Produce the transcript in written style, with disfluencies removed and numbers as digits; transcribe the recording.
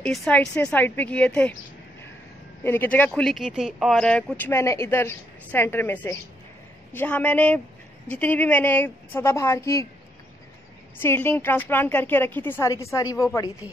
इस साइड से साइड पे किए थे, यानी कि जगह खुली की थी, और कुछ मैंने इधर सेंटर में से, यहाँ मैंने जितनी भी मैंने सदाबहार की सीडलिंग ट्रांसप्लांट करके रखी थी सारी की सारी वो पड़ी थी।